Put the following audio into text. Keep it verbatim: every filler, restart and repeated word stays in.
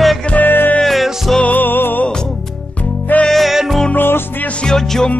Regreso en unos dieciocho.